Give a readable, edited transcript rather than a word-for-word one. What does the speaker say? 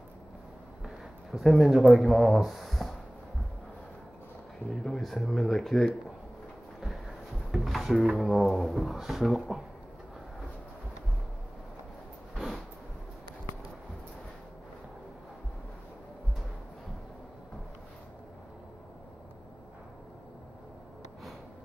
洗面所から行きます。広い洗面台、きれい。収納、収納。